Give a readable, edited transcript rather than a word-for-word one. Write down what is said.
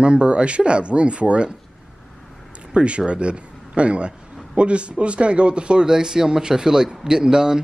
Remember, I should have room for it. Pretty sure I did. Anyway, we'll just kind of go with the flow today, see how much I feel like getting done.